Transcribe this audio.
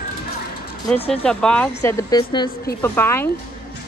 This is a box that the business people buy.